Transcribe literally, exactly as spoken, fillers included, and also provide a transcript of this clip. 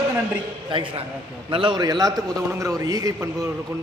நன்றி. தேங்க்ஸ்ண்ணா. நல்ல ஒரு எல்லாத்துக்கும் உதவணுங்கிற ஒரு ஈகை பண்பு கொண்டு.